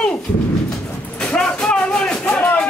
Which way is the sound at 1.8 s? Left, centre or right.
Centre.